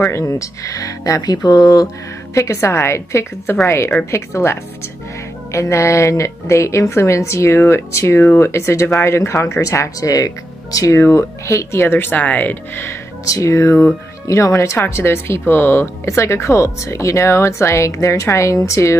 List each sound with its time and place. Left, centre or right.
0.0 s speech: left
2.3 s speech: left
9.6 s speech: left
12.8 s speech: left